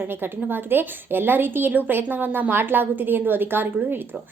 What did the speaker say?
ಕಠಿಣವಾಗಿದೆ. ಎಲ್ಲ ರೀತಿಯಲ್ಲೂ ಪ್ರಯತ್ನಗಳನ್ನು ಮಾಡಲಾಗುತ್ತಿದೆ ಎಂದು ಅಧಿಕಾರಿಗಳು ಹೇಳಿದರು.